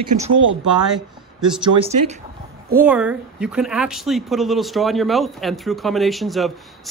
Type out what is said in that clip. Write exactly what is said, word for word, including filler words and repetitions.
Controlled by this joystick, or you can actually put a little straw in your mouth and through combinations of